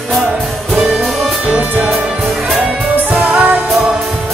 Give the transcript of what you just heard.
ว่าโอ้หัวใจแค่เราสายก่อน